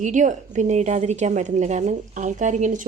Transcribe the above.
Video പിന്നെ ഇടാതിരിക്കാൻ പറ്റുന്നില്ല. കാരണം ആൾക്കാരിങ്ങനെ.